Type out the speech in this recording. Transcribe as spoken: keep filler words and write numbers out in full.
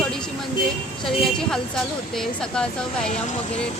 थोडीशी म्हणजे शरीराची हालचाल होते, सकाळचा व्यायाम वगैरे.